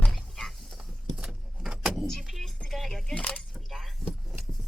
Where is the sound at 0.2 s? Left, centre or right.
Centre.